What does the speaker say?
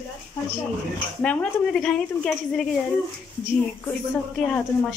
जी मैमूना, तुमने दिखाई नहीं तुम क्या चीज़ें लेके जा रही हो। जी, सबके हाथों में।